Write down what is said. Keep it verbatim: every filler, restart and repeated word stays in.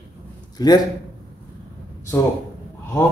Clear? So how